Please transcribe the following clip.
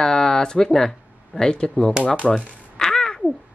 Switch nè. Đấy, chết một con ốc rồi.